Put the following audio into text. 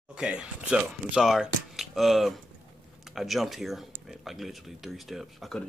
Okay, so I'm sorry. I jumped here like literally 3 steps. I could have.